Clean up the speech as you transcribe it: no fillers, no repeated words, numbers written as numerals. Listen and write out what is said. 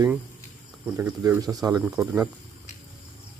Kemudian kita juga bisa salin koordinat.